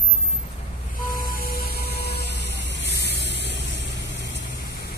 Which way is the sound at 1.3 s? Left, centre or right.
Left.